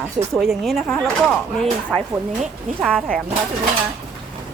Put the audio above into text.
สวยๆอย่างนี้นะคะ แล้วก็มีสายฝนอย่างนี้นิชาแถมนะคะชุดนี้นะ